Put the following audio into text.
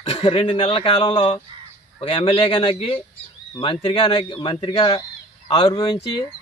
2 నెలల కాలంలో ఒక ఎమ్మెల్యేగా నగ్గి మంత్రిగా ఆవిర్భవించి.